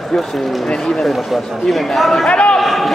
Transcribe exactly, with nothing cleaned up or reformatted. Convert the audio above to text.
You'll see And then even pretty much less. Even that.